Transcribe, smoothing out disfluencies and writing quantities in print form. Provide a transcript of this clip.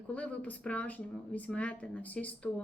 Коли ви по-справжньому візьмете на всі 100.